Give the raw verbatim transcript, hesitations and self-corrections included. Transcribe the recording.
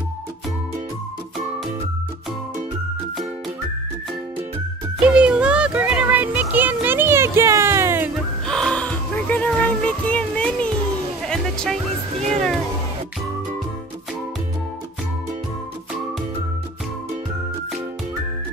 Baby, look, we're gonna ride Mickey and Minnie again. We're gonna ride Mickey and Minnie in the Chinese theater.